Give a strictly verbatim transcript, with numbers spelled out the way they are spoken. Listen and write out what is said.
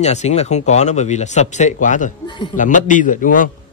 Nhà Xính là không có nữa bởi vì là sập sệ quá rồi, là mất đi rồi đúng không?